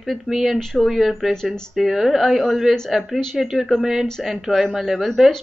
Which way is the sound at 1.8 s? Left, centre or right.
Centre.